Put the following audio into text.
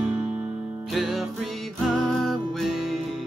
Carefree highway.